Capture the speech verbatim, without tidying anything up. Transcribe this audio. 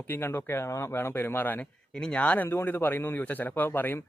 നോക്കിയും കണ്ടൊക്കെ വേണം വേണം പെരുമാറാൻ. ഇനി ഞാൻ എന്തുകൊണ്ട് ഇത് പറയുന്നു എന്ന് ചോദിച്ചാൽ ചിലപ്പോൾ പറയും.